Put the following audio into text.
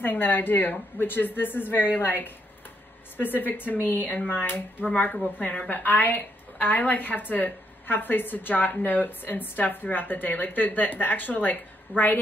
Thing that I do, which is, this is very like specific to me and my Remarkable planner, but I like have to have place to jot notes and stuff throughout the day. Like the actual like writing.